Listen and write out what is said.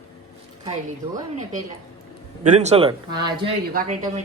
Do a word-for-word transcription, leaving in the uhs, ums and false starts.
ખાઈ લીધું હો એમણે પહેલા. Green salad. હા, જોઈ લ્યો, કાકડી ટમેટા.